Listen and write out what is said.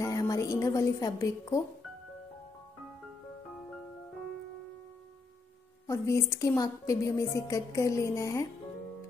है हमारे इनर वाले फैब्रिक को, और वेस्ट के मार्क पे भी हमें इसे कट कर लेना है।